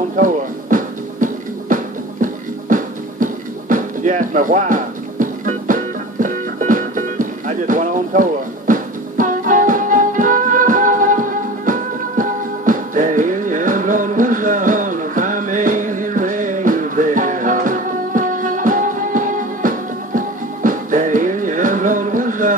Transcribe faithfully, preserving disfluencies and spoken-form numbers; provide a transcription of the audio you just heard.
Told her. She asked me why. I just went on and told her. That Indian blow the whistle, the fireman, he rang the bell. That Indian blow the whistle.